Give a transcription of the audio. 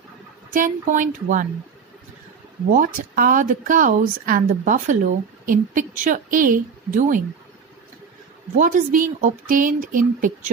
10.1. What are the cows and the buffalo in picture A doing? What is being obtained in picture